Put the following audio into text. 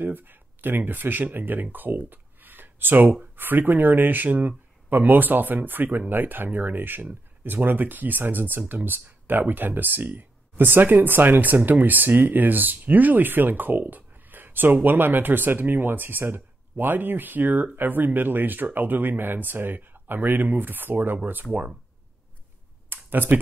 Getting deficient and getting cold. So frequent urination, but most often frequent nighttime urination is one of the key signs and symptoms that we tend to see. The second sign and symptom we see is usually feeling cold. So one of my mentors said to me once, he said, "Why do you hear every middle-aged or elderly man say, 'I'm ready to move to Florida where it's warm'?" That's because